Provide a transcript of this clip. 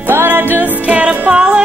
But I just can't apologize.